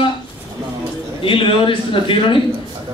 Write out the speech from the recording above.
వీళ్ళు వ్యవహరిస్తున్న తీరుని.